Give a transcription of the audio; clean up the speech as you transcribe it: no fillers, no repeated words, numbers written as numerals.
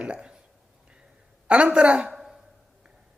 ಇಲ್ಲ. ಅನಂತರ.